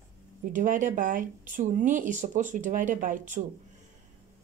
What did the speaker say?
You divided by 2. Knee is supposed to divide by 2.